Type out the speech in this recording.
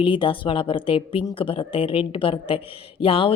ಬಿಳಿ ದಾಸವಾಳ ಬರುತ್ತೆ, ಪಿಂಕ್ ಬರುತ್ತೆ, ರೆಡ್ ಬರುತ್ತೆ. ಯಾವ.